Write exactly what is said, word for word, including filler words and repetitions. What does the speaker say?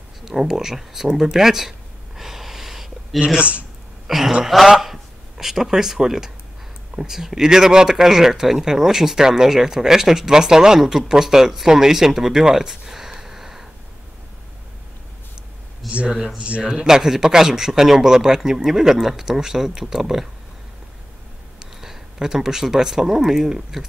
О боже, слон бэ пять. И без... А! Что происходит? Или это была такая жертва, я не понимаю, очень странная жертва. Конечно, два слона, но тут просто слон на е семь-то выбивается. Взяли, взяли. Да, кстати, покажем, что конем было брать не, невыгодно, потому что тут АБ. Поэтому пришлось брать слоном и